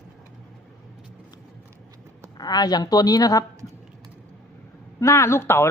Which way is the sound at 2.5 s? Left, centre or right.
Left.